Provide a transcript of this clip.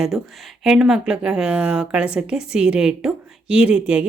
ಅದು ಹೆಣ್ಣುಮಕ್ಳು ಕಳಸಕ್ಕೆ ಸೀರೆ ಇಟ್ಟು ಈ ರೀತಿಯಾಗಿ.